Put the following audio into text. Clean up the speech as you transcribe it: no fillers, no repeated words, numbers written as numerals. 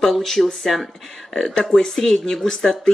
Получился такой средней густоты.